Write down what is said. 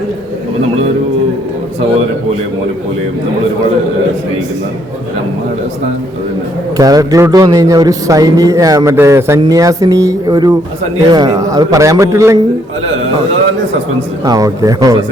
അപ്പം നമ്മളൊരു സഹോദരനെ പോലെ, മോനെ പോലെയും നമ്മൾ ഒരുപാട് സ്നേഹിക്കുന്ന ഒരമ്മയുടെ സ്ഥാനം അത് തന്നെ. ക്യാരക്ടറിലോട്ട് വന്നു കഴിഞ്ഞാൽ ഒരു മറ്റേ സന്യാസിനി ഒരു, അത് പറയാൻ പറ്റില്ലെങ്കിൽ. അല്ല, അതല്ലേ സസ്പെൻസ്. ആ, ഓക്കെ.